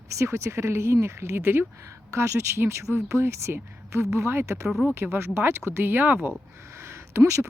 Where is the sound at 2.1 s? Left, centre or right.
Right.